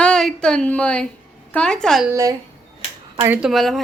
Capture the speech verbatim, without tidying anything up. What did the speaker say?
हाय तन्मय, काय चाललंय? आणि तुम्हाला माहिती.